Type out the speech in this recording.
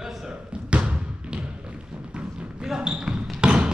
Yes, sir.